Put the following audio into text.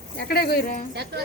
ఎక్కడే పోయిరా?